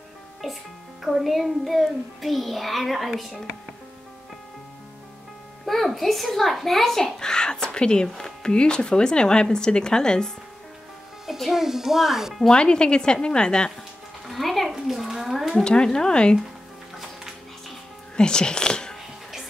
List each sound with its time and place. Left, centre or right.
1.0 s music: centre
5.7 s music: centre
6.6 s a woman's voice: centre
7.2 s speech: centre
11.5 s a child's voice: centre
12.4 s speech: left
14.2 s a sound: centre
15.6 s speech: left
17.0 s music: centre
18.1 s speech: left